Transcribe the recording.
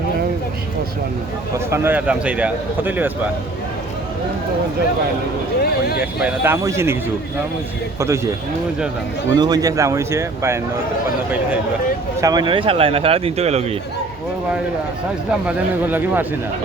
55,000 দাম চাইরা। কত হইলে বেচবা? 50 পাই না। দাম হয়েছে নি কিছু? দাম হয়েছে। কত হয়েছে? 49 দাম হয়েছে, 52 53 পাইলে চাইবা। সামান্য চালাই না, সারাদিন তো গেল কি? ও ভাই, চাইছিলাম বাদে মেঘ লাগি পারছি না।